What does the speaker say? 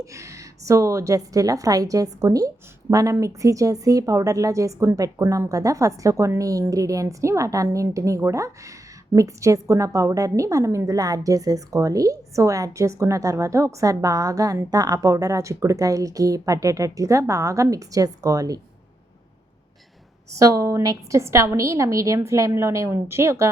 So just ఇలా fry చేసుకుని మనం మిక్సీ చేసి పౌడర్లా చేసుకుని పెట్టుకున్నాం కదా ఫస్ట్లో కొన్ని ఇంగ్రీడియంట్స్ని, వాటన్నింటినీ కూడా మిక్స్ చేసుకున్న పౌడర్ని మనం ఇందులో యాడ్ చేసేసుకోవాలి. సో యాడ్ చేసుకున్న తర్వాత ఒకసారి బాగా అంతా ఆ పౌడర్ ఆ చిక్కుడుకాయలకి పట్టేటట్లుగా బాగా మిక్స్ చేసుకోవాలి. సో నెక్స్ట్ స్టవ్ని ఇలా మీడియం ఫ్లేమ్లోనే ఉంచి ఒక